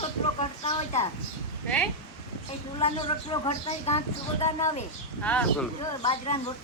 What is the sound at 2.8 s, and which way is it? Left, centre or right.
A woman's voice, centre.